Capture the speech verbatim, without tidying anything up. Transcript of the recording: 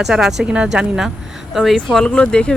আচার আছে কিনা জানি না, তবে এই ফলগুলো দেখে।